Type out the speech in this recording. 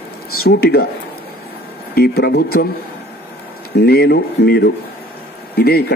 సూటిగా ఈ ప్రభుత్వం, నేను, మీరు, ఇదే ఇక్కడ.